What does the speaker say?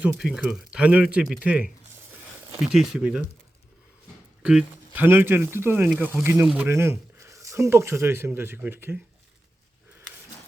핑크 단열재 밑에 있습니다. 그 단열재를 뜯어내니까 거기 있는 모래는 흠뻑 젖어 있습니다. 지금 이렇게.